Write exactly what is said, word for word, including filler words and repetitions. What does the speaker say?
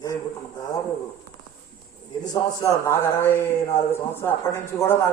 నేను ఇప్పుడు దాదాపు ఎన్ని సంవత్సరాలు, నాకు అరవై నాలుగు సంవత్సరాలు అప్పటి నుంచి కూడా నాకు.